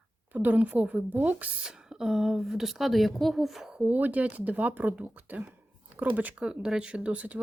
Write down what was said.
Подарунковий бокс, до складу якого входять два продукти. Коробочка, до речі, досить